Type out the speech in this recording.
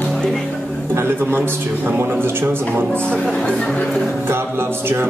I live amongst you. I'm one of the chosen ones. God loves Germany.